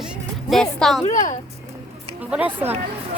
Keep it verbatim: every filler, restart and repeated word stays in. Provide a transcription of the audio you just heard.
Destan. Burası mı?